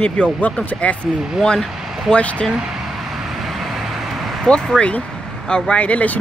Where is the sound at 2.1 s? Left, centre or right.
Left.